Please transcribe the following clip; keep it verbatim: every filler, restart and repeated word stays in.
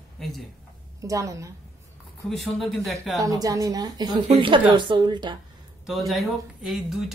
এই যে জানে না, খুবই সুন্দর কিন্তু একটা, আমি জানি না, উল্টা ধরছো উল্টা। তো যাই হোক, এই দুইটা।